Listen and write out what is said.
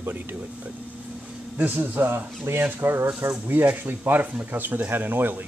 Anybody do it, but this is Leanne's car, our car. We actually bought it from a customer that had an oil leak.